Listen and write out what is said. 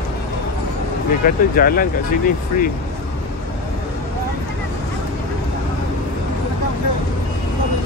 Dia kata jalan kat sini free.